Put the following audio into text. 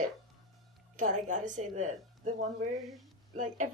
God, I gotta say the one where like every.